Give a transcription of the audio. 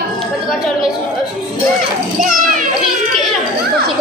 Lepas tu kacau dengan susu. Ambil sikit je lah.